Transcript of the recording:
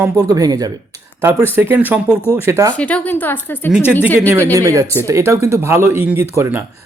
সম্পর্ক ভেঙে যাবে। তারপর সেকেন্ড সম্পর্ক সেটাও কিন্তু আস্তে আস্তে নিচের দিকে নেমে যাচ্ছে। তো এটাও কিন্তু ভালো ইঙ্গিত করে না।